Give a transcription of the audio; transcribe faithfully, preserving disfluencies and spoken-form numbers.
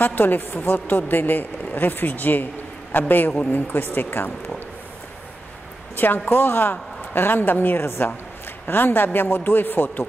Fatto le foto delle rifugiate a Beirut in questo campo. C'è ancora Randa Mirza. Randa, abbiamo due foto.